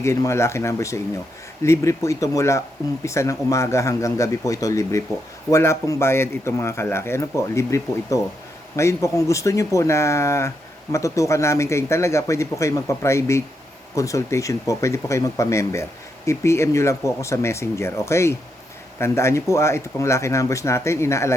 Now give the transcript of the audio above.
Ng mga lucky numbers sa inyo. Libre po ito mula umpisa ng umaga hanggang gabi po ito, libre po. Wala pong bayad ito, mga kalaki. Ano po, libre po ito. Ngayon po, kung gusto niyo po na matutukan namin kayong talaga, pwede po kayo magpa-private consultation po, pwede po kayo magpa-member. I-PM nyo lang po ako sa Messenger, okay? Tandaan niyo po ito pong lucky numbers natin, inaalaga.